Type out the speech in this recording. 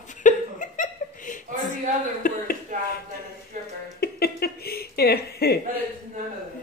Or the other worst job than a stripper. Yeah. But it's none of those.